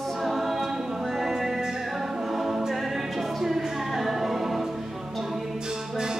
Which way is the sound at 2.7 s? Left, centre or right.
Centre.